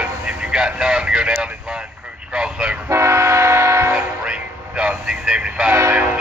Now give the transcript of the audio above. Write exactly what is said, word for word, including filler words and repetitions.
If you got time to go down and line cruise crossover, I have to bring uh, six seventy-five down.